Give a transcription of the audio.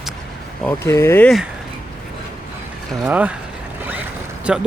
오케이. 자.